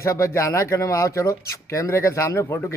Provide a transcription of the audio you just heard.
सब बस जाना करने आओ, चलो कैमरे के सामने फोटो।